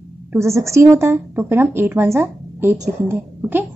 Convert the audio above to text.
2 ज़ा 16 होता है, तो फिर हम 8 1 ज़ा 8 लिखेंगे, ओके।